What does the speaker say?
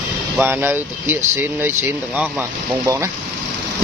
បាទនៅតាគៀកស៊ីននៅស៊ីនទាំងអស់បាទបងបងណា។